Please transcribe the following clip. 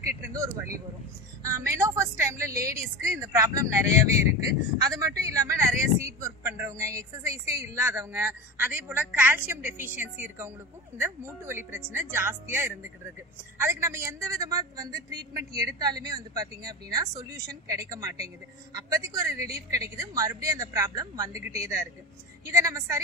கிட்ட இருந்து ஒரு வலி வரும். மெனோபஸ் டைம்ல லேடிஸ்க்கு இந்த ப்ராப்ளம் நிறையவே இருக்கு. அது மட்டும் இல்லாம நிறைய சீட் ஒர்க் பண்றவங்க, எக்ஸசைஸே இல்லாதவங்க, அதே போல கால்சியம் டெஃபிஷியன்சி இருக்கவங்களுக்கும் இந்த மூட்டு வலி பிரச்சனை ஜாஸ்தியா இருந்துகிட்டு இருக்கு. அதுக்கு நம்ம எந்த விதமா வந்து ட்ரீட்மெண்ட் எடுத்தாலுமே வந்து பாத்தீங்க அப்படின்னா சொல்யூஷன் கிடைக்க மாட்டேங்குது. அப்போதைக்கு ஒரு ரிலீஃப் கிடைக்குது, மறுபடியும் அந்த ப்ராப்ளம் வந்துகிட்டே தான் இருக்கு. இதை நம்ம சரி